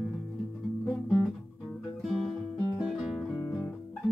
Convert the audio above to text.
(no speech)